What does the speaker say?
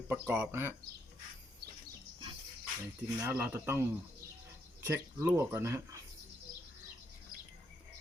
ประกอบนะฮะ แต่จริงๆแล้วเราจะต้อง เช็ครั่วก่อนนะฮะ